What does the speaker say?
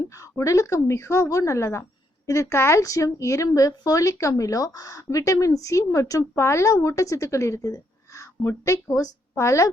உடலுக்கு மிகவும் நல்லதாம். இது கால்சியம், இரும்பு, ஃபோலிக் அமிலம், விட்டமின் சி மற்றும் பல ஊட்டச்சத்துக்கள் இருக்குது. முட்டைக்கோஸ் பல.